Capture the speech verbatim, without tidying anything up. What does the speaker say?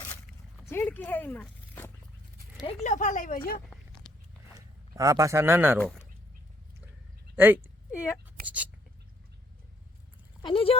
ઝીણકી હે એમાં ઢેગલો ફાલ આવ્યો જો. આ પાછા નાના રોપ એ. એ અને જો.